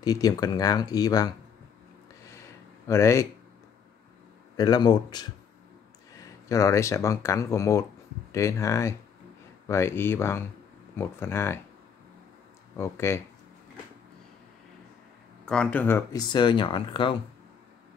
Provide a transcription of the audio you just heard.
Thì tiệm cận ngang y bằng, ở đây đây là 1, do đó đây sẽ bằng căn của 1 trên 2, vậy y bằng 1/2. Ok. Còn trường hợp x nhỏ hơn 0.